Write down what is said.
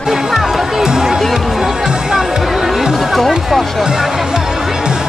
Je moet op de hond passen.